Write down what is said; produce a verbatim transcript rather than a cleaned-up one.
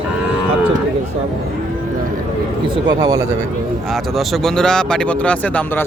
সাতষট্টি করে সব। কিছু কথা বলা যাবে। আচ্ছা দর্শক বন্ধুরা, পাটিপত্র আছে, দাম দর।